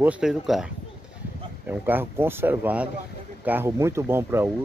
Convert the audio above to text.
Gostei do carro. É um carro conservado, carro muito bom para uso.